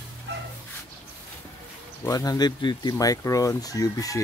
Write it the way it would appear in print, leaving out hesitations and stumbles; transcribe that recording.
150 microns UV.